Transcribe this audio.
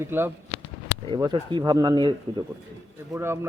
Club. এবছর কি ভাবনা নিয়ে পুজো করছে? এরপরে আমরা।